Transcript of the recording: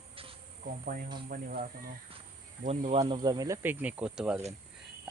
Company ফোম্পানি বা কোনো বন্ধু বান্ধবরা মিলে পিকনিক করতে পারবেন।